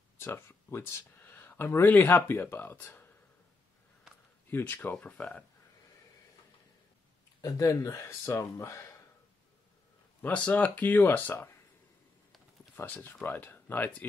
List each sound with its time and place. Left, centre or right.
0.2 s speech: left
4.5 s speech: left
5.0 s speech: centre
7.4 s speech: left
10.2 s speech: centre
12.7 s speech: left